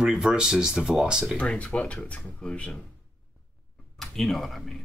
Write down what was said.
Reverses the velocity. Brings what to its conclusion? You know what I mean.